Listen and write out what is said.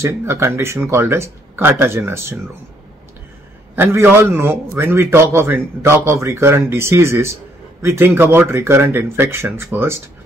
In a condition called as Kartagener syndrome. And we all know when we talk of recurrent diseases, we think about recurrent infections first.